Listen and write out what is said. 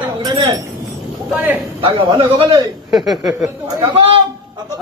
Buka ni. Tangan mana kau balik? Angkat bom.